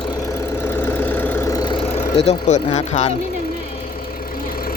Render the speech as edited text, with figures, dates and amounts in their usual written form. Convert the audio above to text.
เดี๋ยวต้องเปิดหาคาน นิดนึงนะไอ้เนี่ย